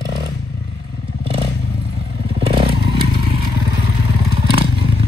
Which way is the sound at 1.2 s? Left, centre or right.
Centre.